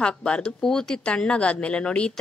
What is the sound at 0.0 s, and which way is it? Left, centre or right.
Speech, left.